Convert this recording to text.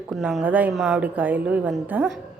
కున్నాం కదా ఈ మామిడికాయలు ఇవంతా.